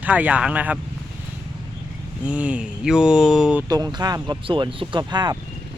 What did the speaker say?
ท่ายางนะครับ นี่อยู่ตรงข้ามกับสวนสุขภาพ